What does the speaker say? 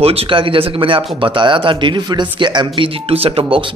हो चुका है कि जैसा कि मैंने आपको बताया था डीडी फ्री के MPG 2 set top box.